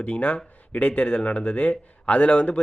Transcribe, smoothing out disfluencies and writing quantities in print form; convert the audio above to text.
பார்த்திங்கன்னா இடைத்தேர்தல் நடந்தது. அதில் வந்து.